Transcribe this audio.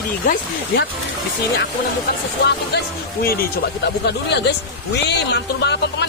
Guys, lihat di sini aku menemukan sesuatu guys. Wih, coba kita buka dulu ya guys. Wih, mantul banget teman-teman.